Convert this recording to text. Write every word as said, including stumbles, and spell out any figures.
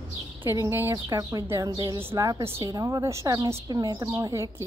Que ninguém ia ficar cuidando deles lá. Eu pensei, não vou deixar minhas pimentas morrer aqui.